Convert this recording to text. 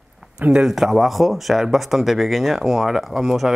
del trabajo, o sea, es bastante pequeña. Bueno, ahora vamos a ver.